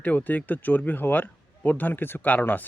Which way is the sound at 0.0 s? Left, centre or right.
Left.